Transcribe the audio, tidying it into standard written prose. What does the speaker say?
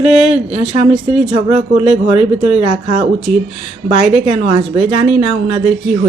স্বামী স্ত্রী ঝগড়া করলে ঘরের ভিতরে রাখা উচিত, বাইরে কেন আসবে জানি না ওনাদের কি।